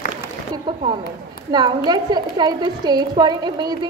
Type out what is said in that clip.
Performance. Now let's set the stage for an amazing